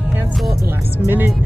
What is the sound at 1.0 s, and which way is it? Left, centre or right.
Speech, right.